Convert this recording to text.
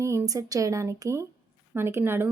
Insert చేయడానికి మనకి నడుము.